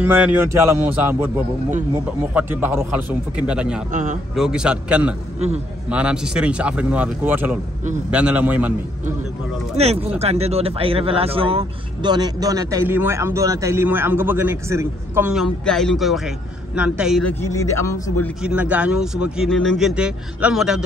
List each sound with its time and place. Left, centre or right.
0.0 s speech: centre
2.3 s speech: centre
3.9 s speech: right
4.4 s speech: centre
9.8 s speech: right; by 17.9 s centre
18.4 s speech: centre